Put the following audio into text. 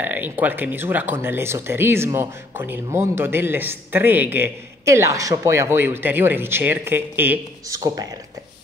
in qualche misura con l'esoterismo, con il mondo delle streghe, e lascio poi a voi ulteriori ricerche e scoperte.